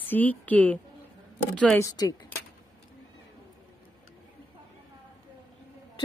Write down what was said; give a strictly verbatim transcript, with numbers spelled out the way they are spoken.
C K, joystick.